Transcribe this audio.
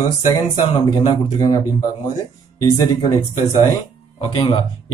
Second sum நம்மளுக்கு என்ன கொடுத்துருக்காங்க அப்படின்னு பார்க்கும்போது z equal x plus i, ஓகேங்களா?